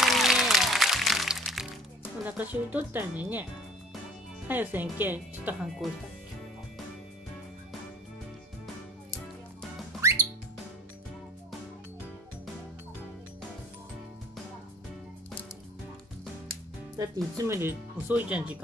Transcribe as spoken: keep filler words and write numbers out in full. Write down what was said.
お腹空いとったんでね。はよせんけん、ちょっと反抗した。だっていつもより遅いじゃん、時間。